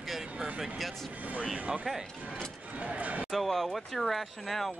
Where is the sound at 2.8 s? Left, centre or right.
Right.